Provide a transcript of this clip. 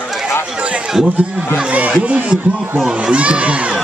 Once again, fans, go visit the Clock Bar where you can find.